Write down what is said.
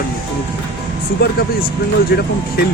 মুখোমুখি। সুপার কাপে ইস্টবেঙ্গল যেরকম খেললো।